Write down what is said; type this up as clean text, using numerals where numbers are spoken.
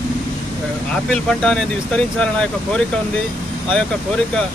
Apple పంట అనేది విస్తరించాలని నా యొక్క కోరిక ఉంది. ఆ యొక్క కోరిక.